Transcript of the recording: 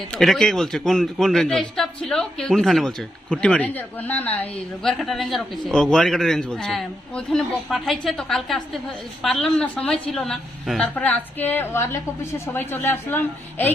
এটা কে বলছে? কোন কোন রেঞ্জ বলছে? স্টাফ ছিল কেউ। কোনখানে বলছে? খুট্টিমারি? না না, এই গোয়ারকাটা রেঞ্জার অফিসে। ও, গোয়ারিঘাটা রেঞ্জ বলছে। হ্যাঁ, ওইখানে পাঠাইছে। তো কালকে আসতে পারলাম না, সময় ছিল না। তারপরে আজকে ওয়ারলেক অফিসে সবাই চলে আসলাম। এই।